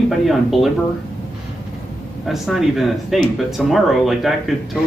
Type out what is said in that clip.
Anybody on Blibber? That's not even a thing, but tomorrow, like, that could